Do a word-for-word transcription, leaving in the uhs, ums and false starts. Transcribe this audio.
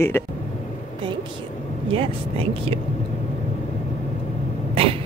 Thank you. Yes, thank you.